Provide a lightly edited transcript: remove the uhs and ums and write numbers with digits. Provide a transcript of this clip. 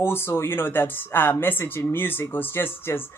Also, you know, that message in music was just